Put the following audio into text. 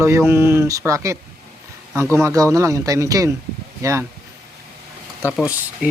Yung sprocket. Ang gumagawa na lang yung timing chain. Yan. Tapos.